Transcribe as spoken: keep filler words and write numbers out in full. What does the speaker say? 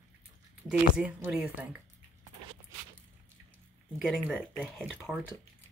Daisy, what do you think? Getting the, the head part.